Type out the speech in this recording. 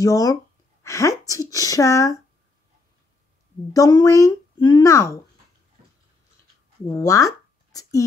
Your head teacher doing now? What